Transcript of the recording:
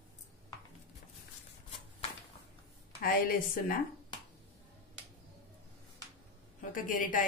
Oil వేస్తున్నా, ఒక గెరిట.